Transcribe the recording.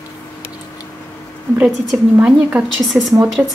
Обратите внимание, как часы смотрятся.